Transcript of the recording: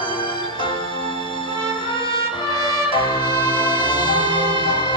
(no speech)